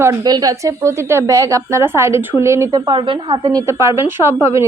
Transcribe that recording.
Short belt আছে। প্রতিটা bag আপনারা সাইডে ঝুলিয়ে নিতে পারবেন, হাতে নিতে পারবেন, সবভাবে।